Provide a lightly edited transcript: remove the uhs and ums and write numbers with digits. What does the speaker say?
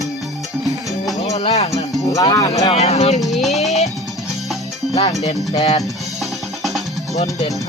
โอ้ล่างนั่น ล่างแล้ว แม่นอีหลี ล่างเด่น8บนเด่น